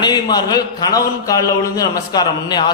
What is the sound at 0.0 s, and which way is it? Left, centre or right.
A man's voice, centre.